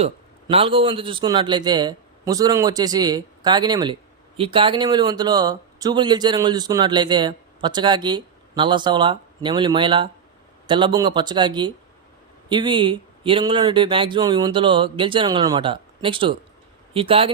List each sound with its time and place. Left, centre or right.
0.0 s speech: centre